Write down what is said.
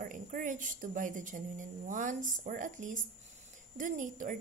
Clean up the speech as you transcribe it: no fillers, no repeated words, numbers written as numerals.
Are encouraged to buy the genuine ones or at least donate to our